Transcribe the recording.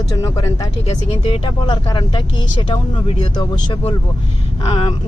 জন্য করেন তা ঠিক আছে, কিন্তু এটা বলার কারণটা কি সেটা অন্য ভিডিওতে অবশ্যই বলবো।